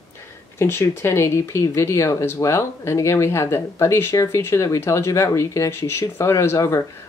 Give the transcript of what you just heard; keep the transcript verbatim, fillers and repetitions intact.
You can shoot ten eighty p video as well. And again, we have that buddy share feature that we told you about where you can actually shoot photos over.